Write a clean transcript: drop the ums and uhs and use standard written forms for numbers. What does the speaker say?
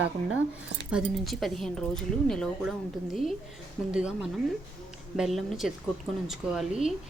కాకుండా 10 నుంచి 15 రోజులు నిల్వ కూడా ఉంటుంది. ముందుగా మనం బెల్లంని చెతకొట్టుకొని ఉంచుకోవాలి.